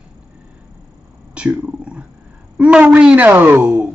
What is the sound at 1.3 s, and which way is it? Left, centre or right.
A woman's voice, centre.